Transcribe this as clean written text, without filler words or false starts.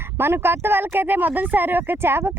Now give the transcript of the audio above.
మన కొత్త వాళ్ళకైతే మొదటిసారి ఒక చేప.